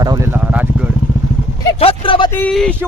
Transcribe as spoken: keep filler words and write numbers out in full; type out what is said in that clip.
वाढवलेला Rajgad. Chhatrapati.